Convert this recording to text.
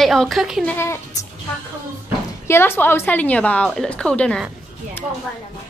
They are cooking it. Yeah, that's what I was telling you about. It looks cool, doesn't it? Yeah.